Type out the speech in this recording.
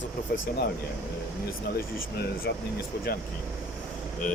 Profesjonalnie. Nie znaleźliśmy żadnej niespodzianki.